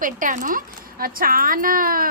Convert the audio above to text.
పెట్టాను. చాలా.